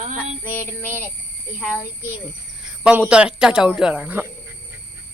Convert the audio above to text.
Wait a minute. We have give it. അപ്പൊ മുത്തൊരൊറ്റ ചവിട്ട് കളയണം.